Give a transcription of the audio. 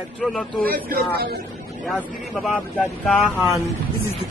Throw Lotto, he has given Baba Africa the car, and this is the